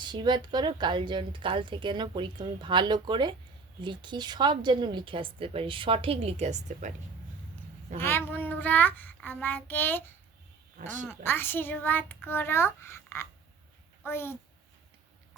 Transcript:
আশীর্বাদ করো, কাল থেকে যেন পরীক্ষা আমি ভালো করে লিখি, সব যেন লিখে আসতে পারি, সঠিক লিখে আসতে পারি। হ্যাঁ বন্ধুরা, আমাকে আশীর্বাদ। আশীর্বাদ করো। ওই।